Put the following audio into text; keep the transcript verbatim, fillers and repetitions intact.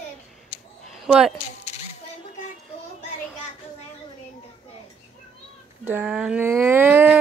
What? Grandpa got gold, but I got the last one in the fridge. Danny.